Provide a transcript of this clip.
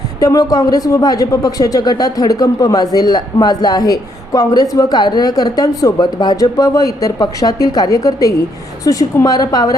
त्यामुळे काँग्रेस व भाजप पक्षाच्या गटात हडकंप माजला आहे. काँग्रेस व कार्यकर्त्यांसोबत भाजप व इतर पक्षातील कार्यकर्तेही सुशीलकुमार पावरा.